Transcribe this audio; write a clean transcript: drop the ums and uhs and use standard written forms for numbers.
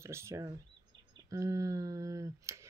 Возрасте.